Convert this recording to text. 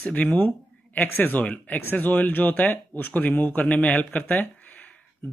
Remove excess oil, excess oil जो होता है उसको रिमूव करने में हेल्प करता है।